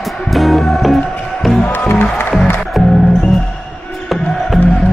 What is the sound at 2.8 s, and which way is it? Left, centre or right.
Music, centre.